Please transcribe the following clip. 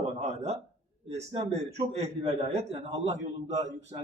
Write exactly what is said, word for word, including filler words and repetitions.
Var hala. E, Sinan Bey'de çok ehli velayet, yani Allah yolunda yükselen.